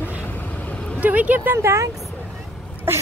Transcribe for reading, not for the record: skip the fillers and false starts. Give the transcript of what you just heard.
Do we give them bags?